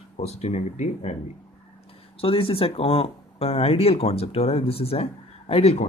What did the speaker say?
Positive, negative and V. So this is a ideal concept, or this is a ideal concept.